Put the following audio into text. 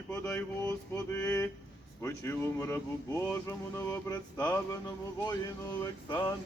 Подай, Господи, спочилому рабу Божому, новопредставленому воїну Олександру.